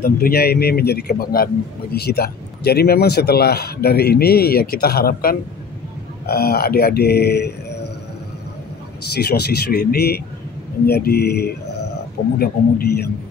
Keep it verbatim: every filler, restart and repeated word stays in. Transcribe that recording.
Tentunya ini menjadi kebanggaan bagi kita. Jadi memang setelah dari ini ya kita harapkan uh, adik-adik uh, siswa-siswi ini menjadi uh, pemuda-pemudi yang